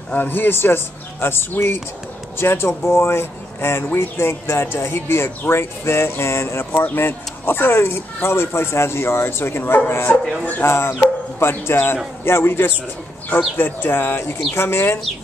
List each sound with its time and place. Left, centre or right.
0.1 s speech: left
10.6 s speech: left